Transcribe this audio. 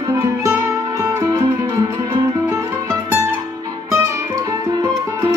(no speech)